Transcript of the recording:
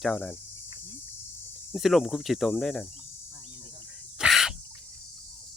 เจ้านั่น มันสิล้มคุบขี้ตมได้นั่น ยาย